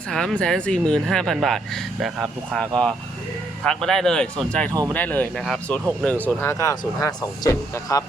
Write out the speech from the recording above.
345,000 บาทนะครับ ลูกค้าก็ ทักมาได้เลย สนใจโทรมาได้เลยนะครับ 0610590527 นะครับ